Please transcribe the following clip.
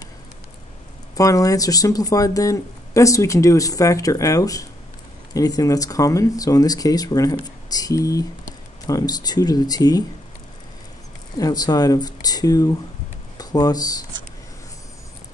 Final answer simplified then. Best we can do is factor out anything that's common. So in this case, we're going to have t times 2 to the t outside of 2 plus